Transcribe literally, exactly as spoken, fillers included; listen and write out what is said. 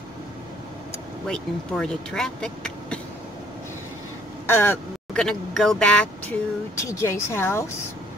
Waiting for the traffic. Uh, we're gonna go back to T J's house.